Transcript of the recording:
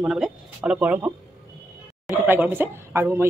বনাবলৈ। অলপ গৰম হওক। সেইটো প্ৰায় গৰম হৈছে আৰু মই।